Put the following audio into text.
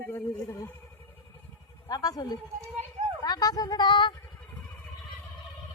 Tata சொல்லு, tata சொல்லுடா.